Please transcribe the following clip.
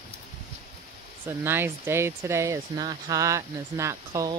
It's a nice day today. It's not hot and it's not cold.